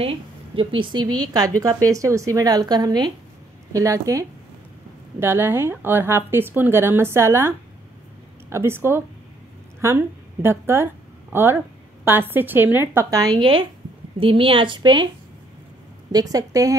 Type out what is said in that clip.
जो पीसी हुई काजू का पेस्ट है उसी में डालकर हमने हिला के डाला है और हाफ टी स्पून गरम मसाला। अब इसको हम ढककर और 5 से 6 मिनट पकाएंगे धीमी आंच पे। देख सकते हैं।